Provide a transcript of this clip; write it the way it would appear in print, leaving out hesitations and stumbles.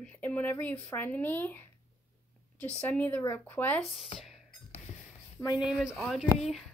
And whenever you friend me, just send me the request. My name is Audree.